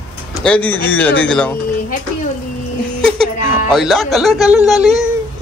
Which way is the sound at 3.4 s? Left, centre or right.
Left.